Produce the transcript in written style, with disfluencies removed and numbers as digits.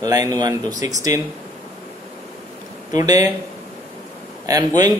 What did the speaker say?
line 1 to 16. Today I am going